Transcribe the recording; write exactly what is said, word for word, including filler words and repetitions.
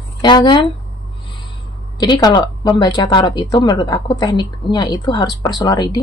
Ya kan? Jadi kalau membaca tarot itu menurut aku tekniknya itu harus personal reading.